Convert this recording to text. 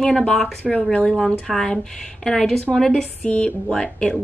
In a box for a really long time, and I just wanted to see what it